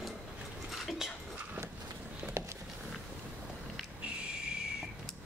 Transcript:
Ečč.